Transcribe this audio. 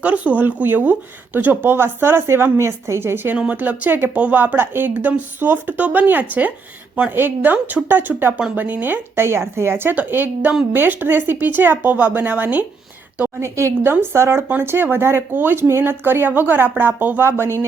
કરશું હલકું એવું, તો જો પૌવા સરસ એવા મેશ થઈ જાય છે. એનો મતલબ છે કે પૌવા આપણા એકદમ સોફ્ટ તો બન્યા જ છે, પણ એકદમ છૂટા છૂટા પણ બનીને તૈયાર થયા છે. તો એકદમ બેસ્ટ રેસીપી છે આ પૌવા બનાવવાની તો, અને એકદમ સરળ પણ છે. વધારે કોઈ જ મહેનત કર્યા વગર આપણા પૌવા બનીને.